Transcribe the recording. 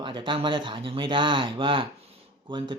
อาจจะตั้งมาตรฐานยังไม่ได้ว่า ควรจะ